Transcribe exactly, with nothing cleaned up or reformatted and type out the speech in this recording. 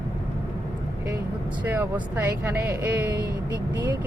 এই হচ্ছে অবস্থা এখানে। এই দিক দিয়ে।